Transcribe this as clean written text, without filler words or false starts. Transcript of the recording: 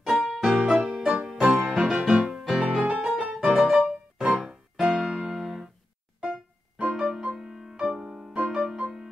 (no speech)